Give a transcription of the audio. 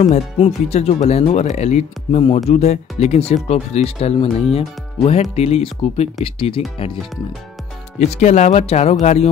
महत्वपूर्ण फीचर जो बलेनो और एलीट में मौजूद है लेकिन स्विफ्ट और फ्री स्टाइल में नहीं है, वह है telescopic steering adjustment. इसके अलावा चारों गाड़ियों।